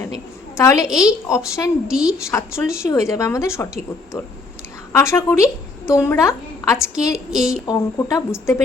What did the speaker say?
তাহলে এই option D 47ই হয়ে যাবে আমাদের সঠিক উত্তর। আশা করি তোমরা আজকের এই অঙ্কটা বুঝতে পেরে।